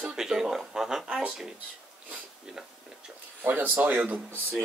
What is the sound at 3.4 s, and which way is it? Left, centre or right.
Speech, right.